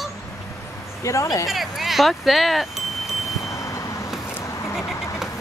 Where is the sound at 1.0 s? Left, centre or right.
Left.